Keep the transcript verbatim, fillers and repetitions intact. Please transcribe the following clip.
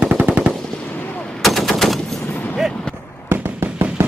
Hit.